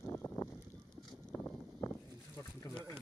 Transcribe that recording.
పట్టుకుంటే.